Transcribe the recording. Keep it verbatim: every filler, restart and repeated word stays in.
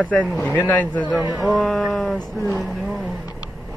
在里面那一只中，哇，是哦。